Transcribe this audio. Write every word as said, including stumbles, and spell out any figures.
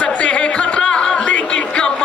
सकते हैं खतरा, लेकिन कम।